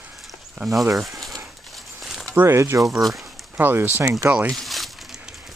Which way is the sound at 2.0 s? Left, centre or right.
Centre.